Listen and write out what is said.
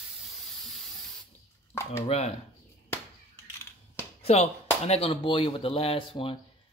All right. So I'm not going to bore you with the last one.